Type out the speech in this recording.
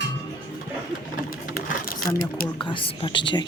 Zamiokulkas, patrzcie.